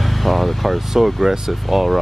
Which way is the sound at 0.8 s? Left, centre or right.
Centre.